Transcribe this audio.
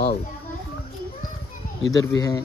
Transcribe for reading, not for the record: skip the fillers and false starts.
इधर भी है।